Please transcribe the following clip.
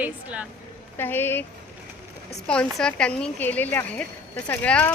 तर हे स्पॉन्सर त्यांनी केलेले आहेत. तर सगळ्या.